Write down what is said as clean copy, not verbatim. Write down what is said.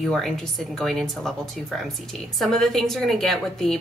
You are interested in going into level 2 for MCT. Some of the things you're going to get with the